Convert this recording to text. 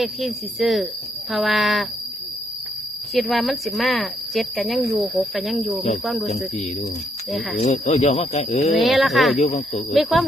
ขที่สิซื้อ เพราะว่า คิดว่ามันสิมา 7 กันยังอยู่ 6 กันยังอยู่ มีความรู้สึก จังซี่ดู นี่ค่ะ เออ เออ เดี๋ยวมาใกล้ เออ นี่ล่ะค่ะ เออ อยู่บางตัว มีความ